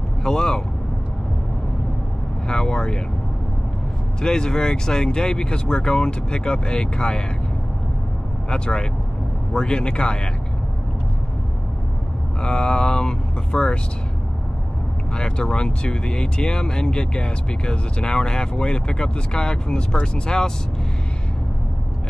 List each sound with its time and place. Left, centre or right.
0.2 s speech: centre
2.4 s speech: centre
4.2 s speech: centre
8.5 s speech: left
12.4 s speech: left
15.1 s speech: left